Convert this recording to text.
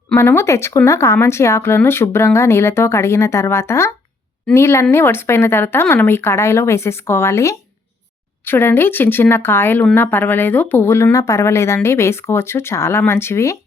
మనము తెచ్చుకున్న కామంచి ఆకులను శుభ్రంగా నీళ్ళతో కడిగిన తర్వాత నీళ్ళన్నీ ఒడిసిపోయిన తర్వాత మనం ఈ కడాయిలో వేసేసుకోవాలి. చూడండి, చిన్న చిన్న కాయలు ఉన్నా పర్వాలేదు, పువ్వులున్నా పర్వాలేదండి, వేసుకోవచ్చు, చాలా మంచివి.